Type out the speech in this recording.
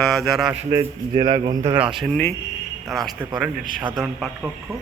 যারা আসলে জেলা গ্রন্থাগার আসেননি তারা আসতে পারেন। এটা সাধারণ পাঠকক্ষ।